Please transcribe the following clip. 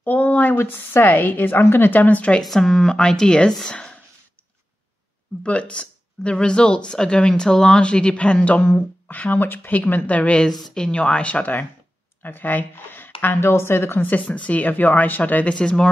All I would say is I'm going to demonstrate some ideas, but the results are going to largely depend on how much pigment there is in your eyeshadow, okay? And also the consistency of your eyeshadow. This is more